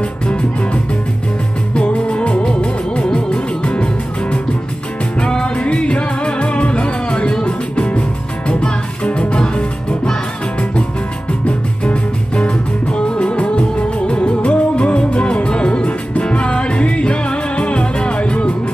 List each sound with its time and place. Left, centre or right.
1.8 s music: left
11.4 s music: left